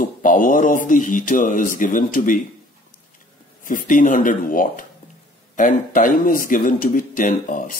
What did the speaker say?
So power of the heater is given to be 1500 watt and time is given to be 10 hours.